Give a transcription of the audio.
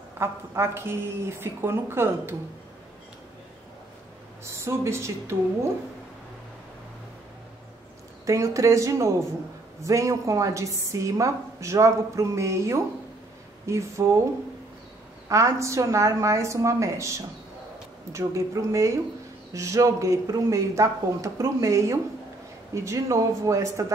A que ficou no canto. Substituo. Tenho 3 de novo. Venho com a de cima, jogo pro meio e vou adicionar mais uma mecha. Joguei pro meio, joguei pro meio da ponta pro meio e de novo esta